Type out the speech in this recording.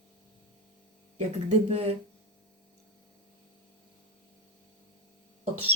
Jak gdyby